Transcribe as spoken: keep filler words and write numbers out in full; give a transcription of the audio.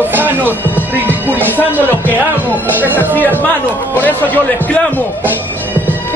Sanos, ridiculizando lo que hago. Es así, hermano, por eso yo le exclamo.